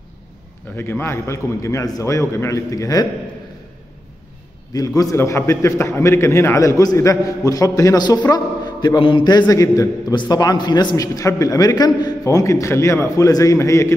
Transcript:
اهي يا جماعة هجيبها لكم من جميع الزوايا وجميع الاتجاهات. دي الجزء لو حبيت تفتح امريكان هنا على الجزء ده وتحط هنا سفره تبقى ممتازة جدا، بس طبعا في ناس مش بتحب الأمريكان فممكن تخليها مقفولة زي ما هي كده.